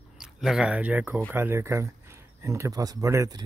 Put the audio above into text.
लगाया जाए खोखा, लेकिन इनके पास बड़े।